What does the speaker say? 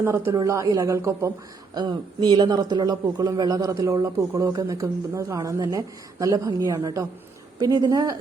നിറത്തിലുള്ള ഇലകൾക്കൊപ്പം നീല നിറത്തിലുള്ള പൂക്കളും വെള്ള നിറത്തിലുള്ള പൂക്കളും ഒക്കെ നിൽക്കുന്നത് കാണാൻ തന്നെ നല്ല ഭംഗിയാണ് കേട്ടോ. പിന്നെ ഇതിന്